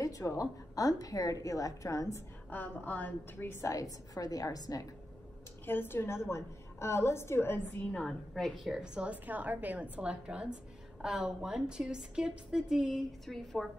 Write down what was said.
Individual unpaired electrons on 3 sites for the arsenic. Okay, let's do another one. Let's do a xenon right here. So let's count our valence electrons. 1, 2, skips the D, 3, 4,